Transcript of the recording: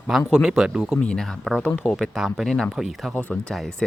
บางคนไม่เปิดดูก็มีนะครับ เราต้องโทรไปตามไปแนะนำเขาอีกถ้าเขาสนใจเสร็จ